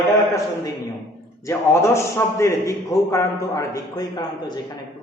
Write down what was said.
এটাও একটা সন্ধির নিয়ম যে অদশ শব্দের দীর্ঘকারান্ত আর দীর্ঘইকারান্ত যেখানে।